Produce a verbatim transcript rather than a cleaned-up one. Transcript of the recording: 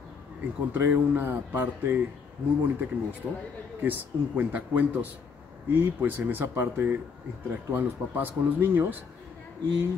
Encontré una parte muy bonita que me gustó, que es un cuentacuentos. Y pues en esa parte interactúan los papás con los niños y